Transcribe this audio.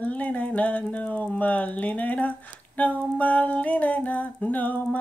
No Malina, no Malina, no.